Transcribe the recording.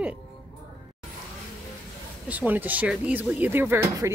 Just wanted to share these with you. They're very pretty.